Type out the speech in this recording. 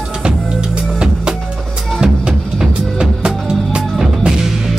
(no speech)